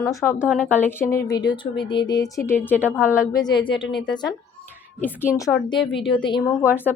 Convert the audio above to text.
সব ধরনের কালেকশনের ভিডিও ছবি দিয়ে দিয়েছি। ডেট যেটা ভালো লাগবে, যে যেটা নিতে চান স্ক্রিনশট দিয়ে ভিডিওতে ইমো হোয়াটসঅ্যাপ।